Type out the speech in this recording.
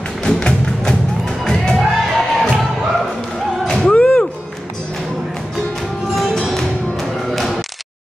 Woo!